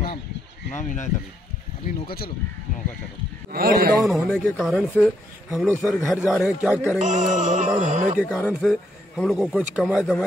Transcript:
নাম ইনায়েত আলী। আপনি নৌকা চালক? নৌকা চালক। लॉकडाउन होने के कारण से हम लोग सर घर जा रहे हैं, क्या करेंगे यहाँ? लॉकडाउन होने के कारण से हम लोग को कुछ कमाए दमाए।